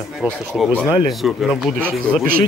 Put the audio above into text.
Просто чтобы вы знали, супер. На будущее. Хорошо, запишите.